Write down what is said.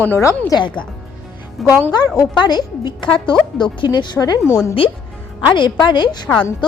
মনোরম জায়গা। গঙ্গার ওপারে বিখ্যাত দক্ষিণেশ্বরের মন্দির, আর এপারে শান্ত